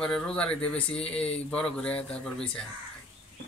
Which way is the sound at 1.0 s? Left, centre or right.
Centre.